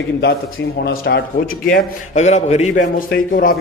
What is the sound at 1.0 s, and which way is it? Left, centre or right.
A man's voice, left.